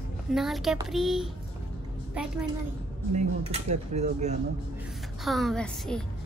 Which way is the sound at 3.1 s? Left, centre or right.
Centre.